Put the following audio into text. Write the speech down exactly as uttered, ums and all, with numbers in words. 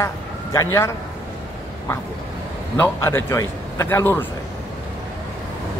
Ganjar, Mahfud. No other choice. Tegak lurus saya.